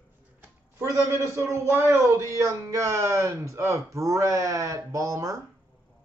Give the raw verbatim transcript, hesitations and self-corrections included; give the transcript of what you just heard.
For the Minnesota Wild, Young Guns of Brett Ballmer.